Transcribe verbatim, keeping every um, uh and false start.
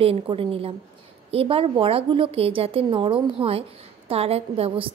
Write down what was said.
Blend করে নিলাম। এবার বড়াগুলোকে যাতে নরম হয় তার এক ব্যবস্থা।